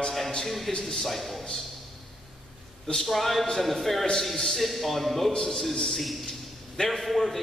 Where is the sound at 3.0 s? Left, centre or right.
Centre.